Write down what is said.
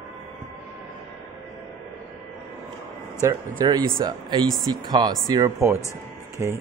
There is a AC car serial port, okay.